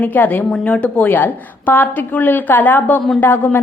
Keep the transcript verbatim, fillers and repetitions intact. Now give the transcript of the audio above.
പരിഗണിക്കാതെ മുന്നോട്ടു പോയാൽ പാർട്ടിക്കുള്ളിൽ കലാപമുണ്ടാകുമെന്ന.